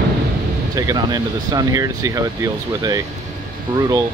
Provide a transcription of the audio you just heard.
Take it on into the sun here to see how it deals with a brutal